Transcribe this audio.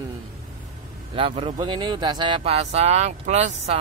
Lah berhubung ini udah saya pasang plus.